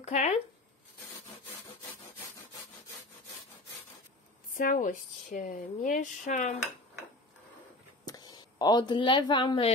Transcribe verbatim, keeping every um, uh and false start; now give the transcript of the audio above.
Całość mieszam. Odlewam.